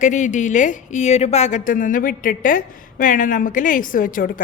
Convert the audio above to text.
രീതിയിൽ ഈ ഒരു ഭാഗത്ത് നിന്ന് വിട്ടിട്ട് വേണം നമുക്ക് ലേസ് വെച്ച് കൊടുക്കാൻ.